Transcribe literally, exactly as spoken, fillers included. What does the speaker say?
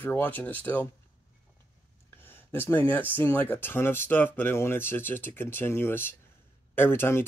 If you're watching it still, this may not seem like a ton of stuff, but when it's just a continuous, every time you